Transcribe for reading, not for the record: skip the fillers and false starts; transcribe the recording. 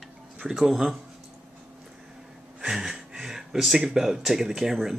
Pretty cool, huh? I was thinking about taking the camera and